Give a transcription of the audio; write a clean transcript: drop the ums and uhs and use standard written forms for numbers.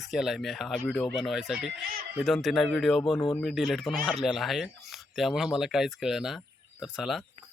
केला आहे मी हा व्हिडिओ बनवायसाठी. मी दोन तीन व्हिडिओ बनवून मी डिलीट पण मारलेला आहे, त्यामुळं मला काहीच कळेना. तर चला.